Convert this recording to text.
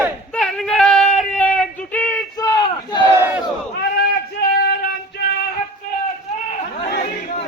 धनगर एकजुटीचा, आरक्षण आमच्या हक्काचं.